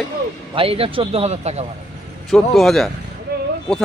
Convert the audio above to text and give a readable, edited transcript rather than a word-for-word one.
ভাই এটা 14,000 টাকা ভাড়া। 14,000। কোথায়?